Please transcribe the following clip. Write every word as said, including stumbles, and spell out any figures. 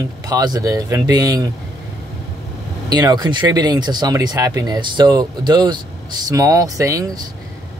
Positive and being, you know, contributing to somebody's happiness. So those small things.